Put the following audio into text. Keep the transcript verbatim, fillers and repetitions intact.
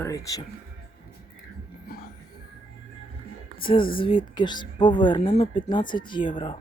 Речі. Це звідки ж повернено п'ятнадцять євро.